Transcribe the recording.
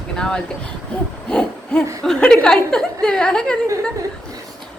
ನಾವು ಅದಕ್ಕೆ ಮಾಡಿ ಕಾಯ್ತಾ ಇದ್ದೇವೆ ಆಗದಿಂದ.